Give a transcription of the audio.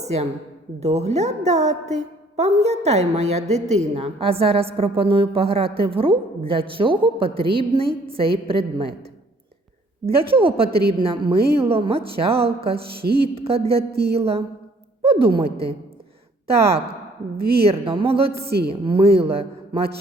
Доглядати. Пам'ятай, моя дитина. А зараз пропоную пограти в гру, для чого потрібний цей предмет. Для чого потрібно мило, мочалка, щітка для тіла? Подумайте. Так, вірно, молодці, мило, мочалка.